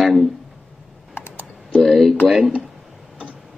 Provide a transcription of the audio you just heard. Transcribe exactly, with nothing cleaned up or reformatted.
Tuệ quán.